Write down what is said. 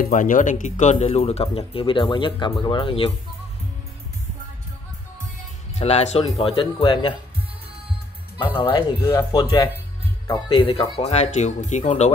Và nhớ đăng ký kênh để luôn được cập nhật những video mới nhất. Cảm ơn các bạn rất là nhiều. Là số điện thoại chính của em nha. Bác nào lấy thì cứ phone cho em. Cọc tiền thì cọc khoảng 2 triệu, còn chỉ con đủ.